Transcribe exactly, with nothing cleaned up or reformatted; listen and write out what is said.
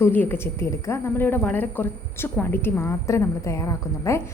തൊലിയൊക്കെ ചെത്തിയെടുക്കുക. നമ്മളിവിടെ വളരെ കുറച്ച് ക്വാണ്ടിറ്റി മാത്രമേ നമ്മൾ തയ്യാറാക്കുന്നുള്ളേ.